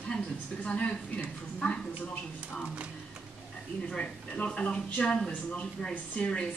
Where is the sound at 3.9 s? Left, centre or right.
Left.